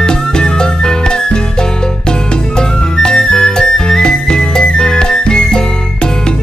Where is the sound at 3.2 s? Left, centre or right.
Centre.